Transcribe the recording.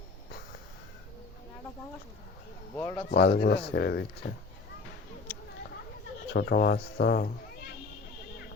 মাছগুলো ছেড়ে দিচ্ছে, ছোট মাছ তো।